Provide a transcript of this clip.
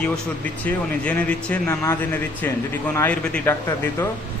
কি ওষুধ দিচ্ছে উনি জেনে দিচ্ছেন না না জেনে দিচ্ছেন? যদি কোনো আয়ুর্বেদিক ডাক্তার দিত।